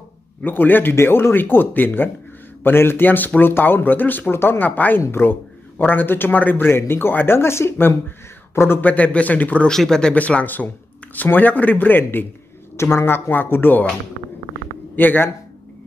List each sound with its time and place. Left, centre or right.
0.4 s speech: left
0.9 s speech: left
8.8 s a man's voice: left
9.7 s speech: centre
10.1 s a man's voice: left
15.0 s speech: left